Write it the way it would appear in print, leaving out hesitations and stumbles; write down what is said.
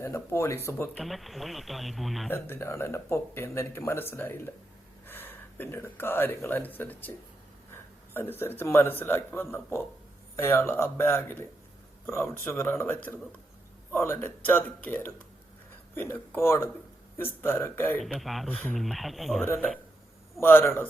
എന്നെ പോലീസ് പൊക്കി. ويطالبون. എന്തിനാണ് എന്നെ പൊക്കിയെന്ന് എനിക്ക് മനസ്സിലായില്ല. പിന്നീട് കാര്യങ്ങൾ അനുസരിച്ച് മനസ്സിലാക്കി വന്നപ്പോൾ അയാൾ ആ ബാഗിൽ ബ്രൗൺ ഷുഗറാണ് വെച്ചിരുന്നത്. ആളെന്നെ ചതിക്കായിരുന്നു. പിന്നെ കോടതി വിസ്താരമൊക്കെ ആയിട്ട് دفع رسوم المحل. അവരെന്നെ മരണ.